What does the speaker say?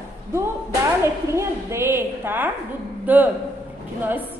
Da letrinha D, tá? Do D, que nós